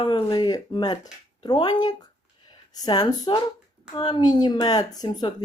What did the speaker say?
Medtronic, сенсор, MiniMed.